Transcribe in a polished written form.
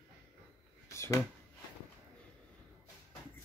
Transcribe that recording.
Все.